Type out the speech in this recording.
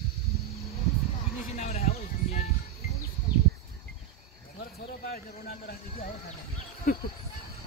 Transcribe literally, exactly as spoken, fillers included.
विदेशी नाम राखेको हो म्यारी। छोरो छोरो पाएपछि रोनाल्डो राख्ने क्या हो साथी।